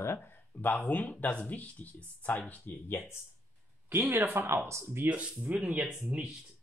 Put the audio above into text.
Warum das wichtig ist, zeige ich dir jetzt. Gehen wir davon aus, wir würden jetzt nicht